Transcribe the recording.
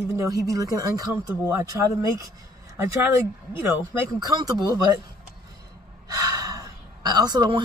Even though he be looking uncomfortable, I try to, you know, make him comfortable, but I also don't want